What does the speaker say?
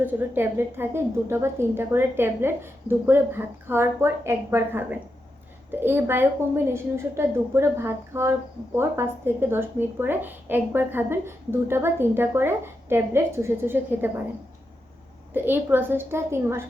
ছোটো ট্যাবলেট থাকে, দুটো বা তিনটা করে ট্যাবলেট দুপুরে ভাত খাওয়ার পর একবার খাবেন। তো এই বায়ো কম্বিনেশন ওষুধটা দুপুরে ভাত খাওয়ার পর 5 থেকে 10 মিনিট পরে একবার খাবেন, দুটা বা তিনটা করে ট্যাবলেট চুষে চুষে খেতে পারেন। তো এই প্রসেসটা 3 মাস।